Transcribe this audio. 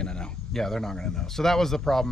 Gonna know. Yeah, they're not gonna know. So that was the problem.